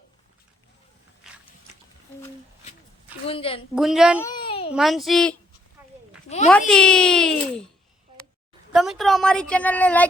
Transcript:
ગુંજન. ગુંજન, માનસી, મોતી. તો મિત્રો, અમારી ચેનલને લાઈક.